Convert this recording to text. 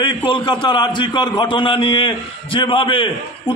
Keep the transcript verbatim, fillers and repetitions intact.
এই কলকাতার আরজিকর ঘটনা নিয়ে যেভাবে।